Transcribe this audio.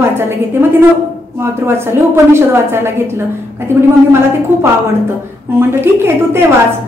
वाचायला घेते. मग तिनं मातृवात्सल्य उपनिषद वाचायला घेतलं का ती म्हणजे मम्मी मला ते खूप आवडतं. मग म्हणलं ठीक आहे तू ते वाच.